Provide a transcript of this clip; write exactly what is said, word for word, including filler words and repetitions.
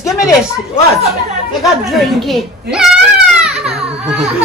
Give me this. What? You got drink it.